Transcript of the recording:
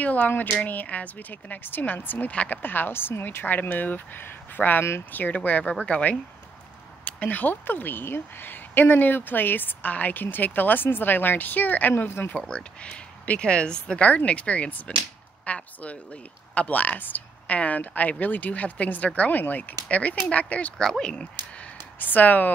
Along the journey as we take the next 2 months and we pack up the house and we try to move from here to wherever we're going. And hopefully in the new place, I can take the lessons that I learned here and move them forward, because the garden experience has been absolutely a blast. And I really do have things that are growing, like everything back there is growing. So.